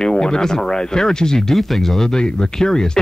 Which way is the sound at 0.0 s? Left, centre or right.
Centre.